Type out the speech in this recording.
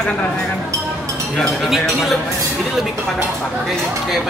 Kan rasanya kan. Ya, ini lebih kepada apa? Kayak.